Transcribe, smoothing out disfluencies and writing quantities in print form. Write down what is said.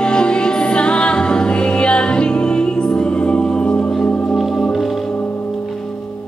Puis sa réaliser.